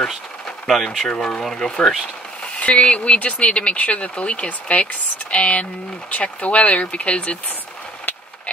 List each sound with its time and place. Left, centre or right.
0.7 s speech: centre
2.4 s speech: left